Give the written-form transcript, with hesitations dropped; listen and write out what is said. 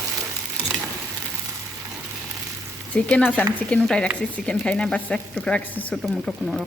Chicken আছে, আমি chicken উঠাই রাখছি, চিকেন খাই না, বাচ্চা এক টুকরা রাখছি ছোটো মোটো কোনো।